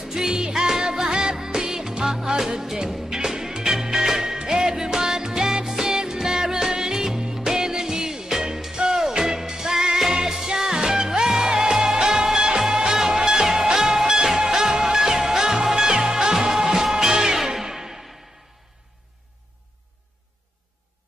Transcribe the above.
Tree, have a happy holiday. Everyone dancing merrily in the new old-fashioned way.